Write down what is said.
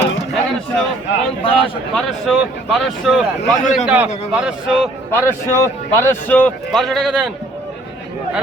1150, 1200, 1200, 1200 টাকা, 1200, 1200, 1200, 1200 টাকা দেন।